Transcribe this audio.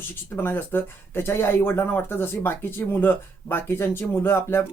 सुशिक्षित बनायचं असतं. त्याच्याही आई वडिलांना वाटतं जशी बाकीची मुलं, बाकीच्यांची मुलं आपल्या.